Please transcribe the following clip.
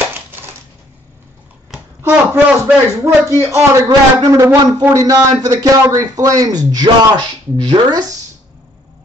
Hot Prospects rookie autograph number to 149 for the Calgary Flames, Josh Jooris.